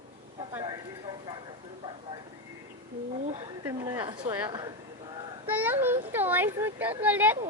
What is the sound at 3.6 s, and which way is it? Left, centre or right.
A woman's voice, centre.